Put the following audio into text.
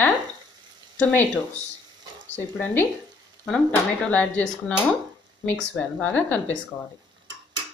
Add tomatoes. So ఇప్పుడండి మనం టమాటోలు add చేసుకున్నాము. మిక్స్ వెల్, బాగా కలిపేసుకోవాలి.